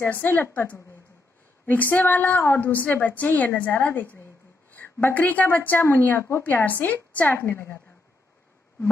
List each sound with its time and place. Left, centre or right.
0.0 s a woman's voice: left
7.3 s a woman's voice: left